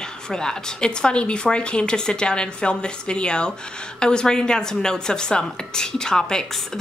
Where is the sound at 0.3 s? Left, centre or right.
Centre.